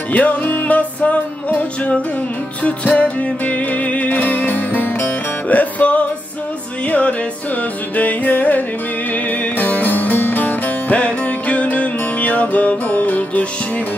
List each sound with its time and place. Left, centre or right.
0.1 s music: left
0.7 s music: left